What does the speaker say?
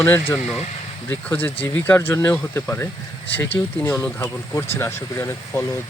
জন্য বৃক্ষ যে জীবিকার জন্যেও হতে পারে সেটিও তিনি অনুধাবন করছেন। আশা করি অনেক ফলদ।